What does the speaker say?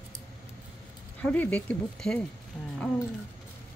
하루에 몇 개 못해. 아우.